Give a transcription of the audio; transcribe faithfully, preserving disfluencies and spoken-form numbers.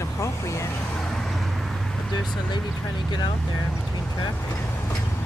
Appropriate. But there's a lady trying to get out there in between traffic.